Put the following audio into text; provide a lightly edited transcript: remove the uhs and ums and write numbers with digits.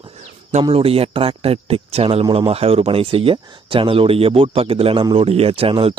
நம்மளுடைய tractor tech channel மூலமாக விற்பனை செய்ய சேனலுடைய போர்ட் பக்கத்தில் நம்மளுடைய சேனல்.